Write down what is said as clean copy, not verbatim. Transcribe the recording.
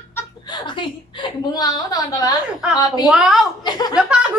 Ay, bunga ko, tawan-tawa. Ah, Happy. Wow! Napagod.